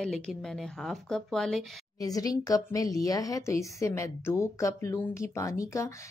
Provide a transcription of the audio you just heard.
लेकिन मैंने half cup वाले मेजरिंग कप में लिया है, तो इससे मैं 2 कप लूँगी पानी का।